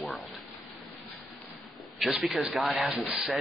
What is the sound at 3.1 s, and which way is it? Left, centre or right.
Speech, centre.